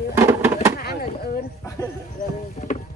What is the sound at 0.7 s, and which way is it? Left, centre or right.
Speech, left.